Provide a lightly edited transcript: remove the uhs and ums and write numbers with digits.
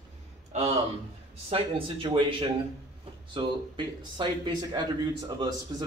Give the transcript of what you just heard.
Site and situation. So site, basic attributes of a specific